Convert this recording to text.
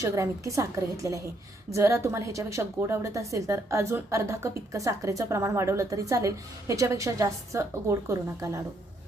Gram इतकी साखर घेतलेली आहे. जर तुम्हाला ह्याच्यापेक्षा गोड आवडत असेल तर अजून अर्धा कप इतकं साखरेचं प्रमाण वाढवलं तरी चालेल, ह्याच्यापेक्षा जास्त गोड करू नका लाडू.